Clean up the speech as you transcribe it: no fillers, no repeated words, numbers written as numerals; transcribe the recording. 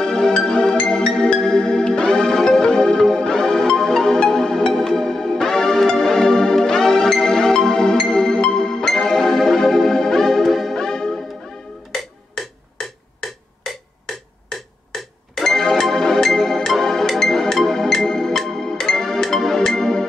(no speech)